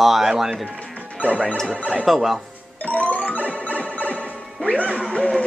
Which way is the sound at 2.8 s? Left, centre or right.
Left.